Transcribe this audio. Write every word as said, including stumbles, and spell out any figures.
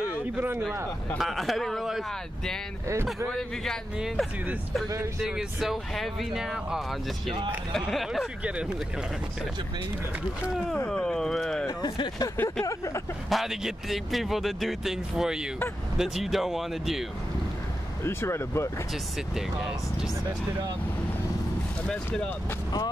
Keep it on your lap. I, I didn't realize. Oh God, Dan, what have you gotten me into? This freaking thing is so heavy now. Oh, I'm just kidding. Why don't you get in the car? Such a baby. Oh man. How to get the people to do things for you that you don't want to do. You should write a book. Just sit there, guys. Just I messed it up. I messed it up.